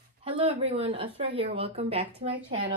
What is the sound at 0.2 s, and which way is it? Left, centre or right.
A woman's voice, centre.